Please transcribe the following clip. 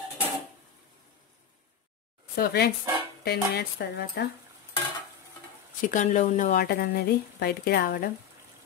So friends, 10 minutes తర్వాత చికెన్లో ఉన్న వాటర్ అనేది బయటికి రావడం.